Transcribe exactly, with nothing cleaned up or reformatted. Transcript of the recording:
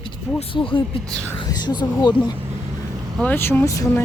Під послуги, під що завгодно. Але чомусь вони.